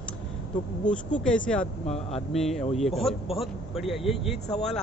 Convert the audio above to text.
तो वो उसको कैसे आदमी ये करे? बहुत बहुत बढ़िया, ये सवाल।